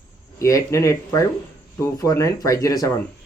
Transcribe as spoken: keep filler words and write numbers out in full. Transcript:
Eight nine eight five two four nine five zero seven.